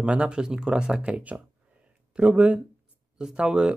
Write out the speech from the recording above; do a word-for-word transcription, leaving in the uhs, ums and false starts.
Spider-Mana przez Nicolasa Cage'a. Próby zostały.